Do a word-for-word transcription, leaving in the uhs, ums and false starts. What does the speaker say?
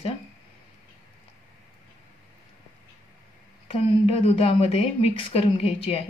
थंड दुधामध्ये मिक्स करून घ्यायची आहे.